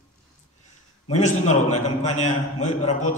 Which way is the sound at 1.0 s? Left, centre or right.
Left.